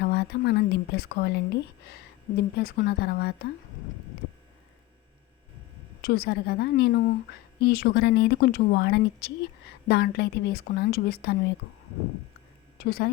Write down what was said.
తర్వాత మనం దింపేసుకోవాలండి. దింపేసుకున్న తర్వాత చూసారు కదా, నేను ఈ షుగర్ అనేది కొంచెం వాడనిచ్చి దాంట్లో అయితే వేసుకున్నాను, చూపిస్తాను మీకు. చూసారు.